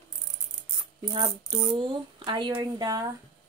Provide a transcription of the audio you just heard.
You have to iron the